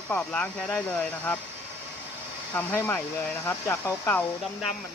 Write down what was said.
ประกอบล้างใช้ได้เลยนะครับ ทำให้ใหม่เลยนะครับ จากเก่าๆดำๆแบบ